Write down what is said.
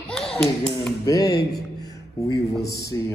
Bigger and big. We will see.